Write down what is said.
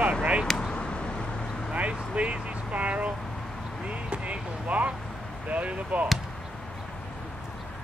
Right? Nice lazy spiral, knee, ankle lock, belly of the ball.